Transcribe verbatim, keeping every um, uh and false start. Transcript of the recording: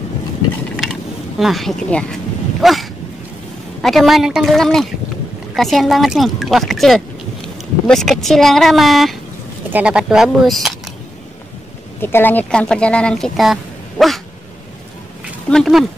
Nah, itu dia. Wah, ada mainan tenggelam nih. Kasihan banget nih. Wah, kecil. Bus kecil yang ramah. Kita dapat dua bus. Kita lanjutkan perjalanan kita. Wah, teman-teman.